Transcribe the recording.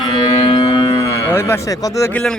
ওই পাশে কত দিয়ে কিনলেন?